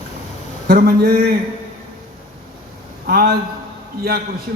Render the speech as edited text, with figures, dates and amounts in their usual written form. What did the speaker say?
खरं म्हणजे आज या कृषी.